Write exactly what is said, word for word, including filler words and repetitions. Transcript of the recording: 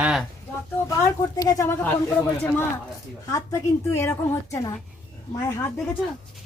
হ্যাঁ। যতবার করতে গেছে আমাকে ফোন করে বলছে, মা হাতটা কিন্তু এরকম হচ্ছে না। মায়ের হাত দেখেছো?